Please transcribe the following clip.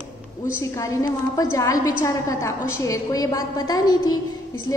उस शिकारी ने वहां पर जाल बिछा रखा था और शेर को ये बात पता नहीं थी, इसलिए।